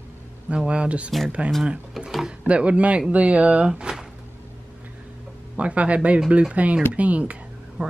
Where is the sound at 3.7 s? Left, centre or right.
Centre.